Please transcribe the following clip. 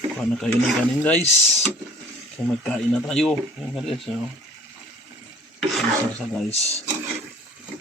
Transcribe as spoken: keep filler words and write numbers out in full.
Kuha na kayo ng kanin, guys. Kaya magkain na tayo. Ayan guys, oh. Ang sarsa, guys.